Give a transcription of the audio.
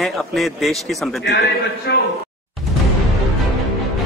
अपने देश की समृद्धि के लिए।